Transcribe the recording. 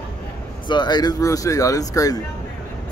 So, hey, this is real shit, y'all. This is crazy.